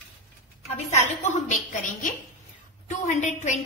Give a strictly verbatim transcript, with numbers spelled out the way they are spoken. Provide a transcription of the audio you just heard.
अब इस आलू को हम बेक करेंगे दो सौ बीस।